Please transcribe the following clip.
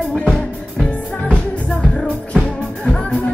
Пейзажи за хрупким.